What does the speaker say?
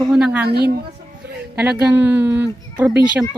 Ng hangin. Talagang probinsyang.